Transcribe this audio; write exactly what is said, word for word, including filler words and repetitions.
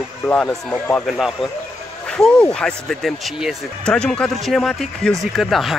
Blană să mă bag în apă. Uh, hai să vedem ce iese. Tragem un cadru cinematic? Eu zic că da, hai.